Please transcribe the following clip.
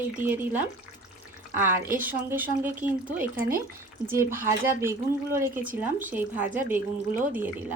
দিয়ে দিলাম। আর এর সঙ্গে সঙ্গে কিন্তু এখানে যে ভাজা বেগুনগুলো রেখেছিলাম সেই ভাজা বেগুনগুলোও দিয়ে দিলাম।